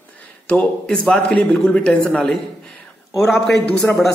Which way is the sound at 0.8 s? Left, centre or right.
Centre.